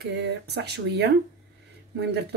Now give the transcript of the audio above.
قصح شوية. المهم درت.